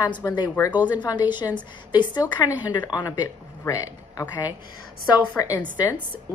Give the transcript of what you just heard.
When they were golden foundations, they still kind of hindered on a bit red, okay? So for instance,